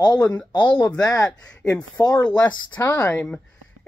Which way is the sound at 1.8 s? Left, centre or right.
Left.